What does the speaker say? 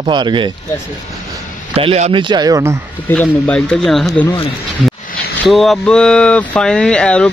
हार गए। कैसे? पहले आप नीचे आए हो ना। तो फिर हमने बाइक तक जाना था दोनों वाले। तो अब फाइनली।